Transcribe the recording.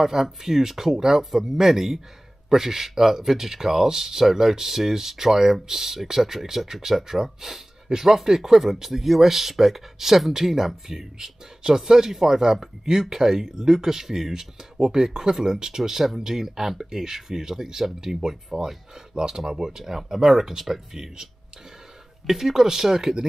Amp fuse called out for many British vintage cars, so Lotuses, Triumphs, etc., etc., etc., is roughly equivalent to the US spec 17 amp fuse. So a 35 amp UK Lucas fuse will be equivalent to a 17 amp-ish fuse. I think it's 17.5 last time I worked it out. American spec fuse. If you've got a circuit that